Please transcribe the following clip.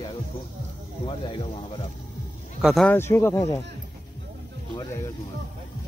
सुमार जाएगा वहाँ पर आप। कथा શું કથા છે? सुमार जाएगा, सुमार।